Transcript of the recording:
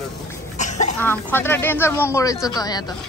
खतरा डेन्जर महँगो रहेछ त यहाँ त।